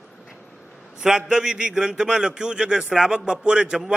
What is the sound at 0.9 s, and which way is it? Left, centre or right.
A man's voice, centre.